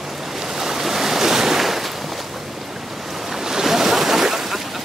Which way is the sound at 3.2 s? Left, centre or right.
Centre.